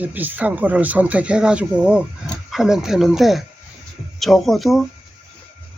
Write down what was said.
비슷한 거를 선택해 가지고 하면 되는데, 적어도.